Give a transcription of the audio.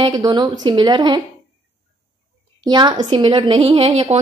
कि दोनों सिमिलर हैं या सिमिलर नहीं है, या कौन।